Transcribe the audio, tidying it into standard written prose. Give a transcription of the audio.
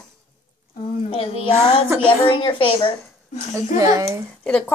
Oh no. May the odds be ever in your favor. Okay. Either.